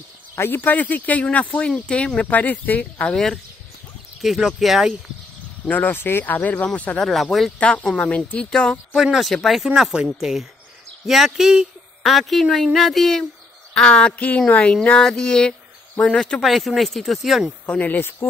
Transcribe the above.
Allí parece que hay una fuente, me parece. A ver qué es lo que hay. No lo sé. A ver, vamos a dar la vuelta un momentito. Pues no sé, parece una fuente. Y aquí no hay nadie. Aquí no hay nadie. Bueno, esto parece una institución con el escudo.